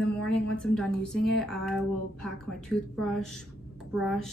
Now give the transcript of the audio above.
In the morning, once I'm done using it, I will pack my toothbrush, brush,